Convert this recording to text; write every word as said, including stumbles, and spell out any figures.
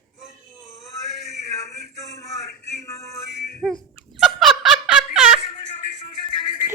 আমি তোমার কি নই?